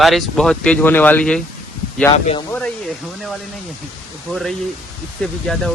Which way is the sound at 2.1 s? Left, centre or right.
Left.